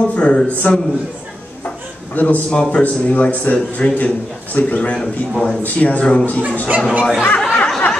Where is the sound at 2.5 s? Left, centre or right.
Centre.